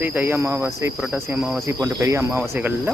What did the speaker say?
தை அமாவாசை, புரட்டாசி அமாவாசை போன்ற பெரிய அமாவாசைகளில்.